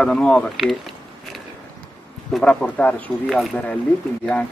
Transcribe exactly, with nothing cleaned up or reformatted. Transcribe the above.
Nuova che dovrà portare su via Alberelli, quindi anche